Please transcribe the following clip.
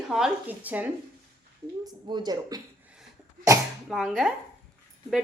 Hall, kitchen, பூஜை room. வாங்க.